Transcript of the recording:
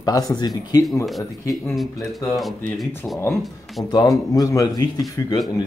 Passen sie die Kettenblätter und die Ritzel an und dann muss man halt richtig viel Geld investieren.